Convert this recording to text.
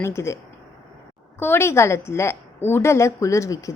தணிக்குது. கோடை காலத்தில் உடலை குளிர்விக்குது.